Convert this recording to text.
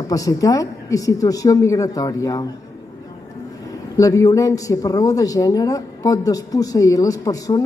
Discapacitat i situació migratòria. La violència per raó de gènere pot desposseir les persones.